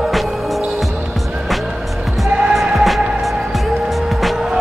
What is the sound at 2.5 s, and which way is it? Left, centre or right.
Music, centre.